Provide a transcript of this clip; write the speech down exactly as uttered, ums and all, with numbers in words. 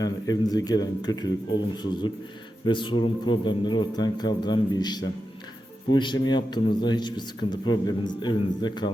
Yani evinize gelen kötülük, olumsuzluk ve sorun problemleri ortadan kaldıran bir işlem. Bu işlemi yaptığımızda hiçbir sıkıntı probleminiz evinizde kalmaz.